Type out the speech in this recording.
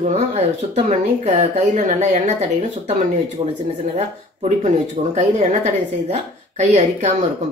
அதை சுத்தம் பண்ணி கையில் நல்லா எண்ணெய் தடவின்னு சுத்தம் பண்ணி வச்சுக்கணும். சின்ன சின்னதாக பொடி பண்ணி வச்சுக்கணும். கையில் எண்ணெய் தடவி செய்தால் கை அரிக்காமல் இருக்கும்.